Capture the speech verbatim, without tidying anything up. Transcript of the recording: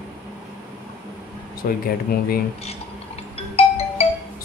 So it get moving.